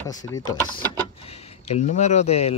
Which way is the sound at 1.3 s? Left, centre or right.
Left.